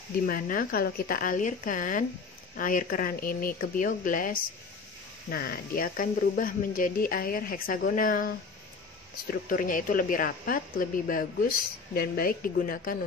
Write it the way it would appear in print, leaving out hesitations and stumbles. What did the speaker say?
Dimana kalau kita alirkan air keran ini ke bioglass, nah dia akan berubah menjadi air heksagonal. Strukturnya itu lebih rapat, lebih bagus, dan baik digunakan.